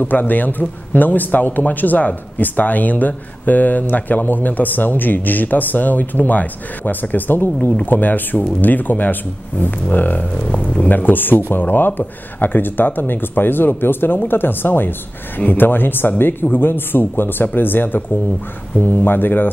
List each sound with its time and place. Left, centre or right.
0.0 s speech: left
10.4 s speech: centre
10.9 s speech: left